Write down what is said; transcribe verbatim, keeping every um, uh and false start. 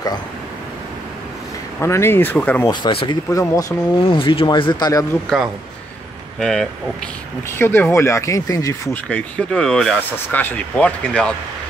Carro. Mas não é nem isso que eu quero mostrar. Isso aqui depois eu mostro num vídeo mais detalhado do carro. É, o que, o que eu devo olhar? Quem entende de Fusca aí? O que eu devo olhar? Essas caixas de porta que ainda